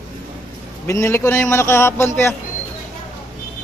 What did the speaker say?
Binili ko na yung manok kahapon, kuya.